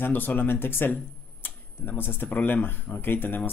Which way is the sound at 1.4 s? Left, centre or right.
Left.